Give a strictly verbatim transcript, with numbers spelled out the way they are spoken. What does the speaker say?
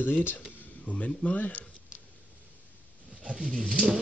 Gerät. Moment mal. Hatten wir hier.